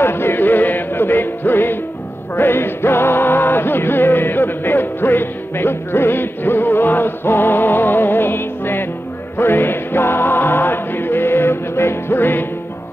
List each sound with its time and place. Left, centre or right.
0.0 s music: left